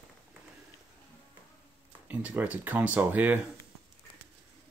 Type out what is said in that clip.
Integrated console here.